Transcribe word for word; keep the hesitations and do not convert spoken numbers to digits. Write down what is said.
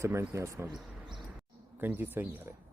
Цементній основі. Кондиціонери.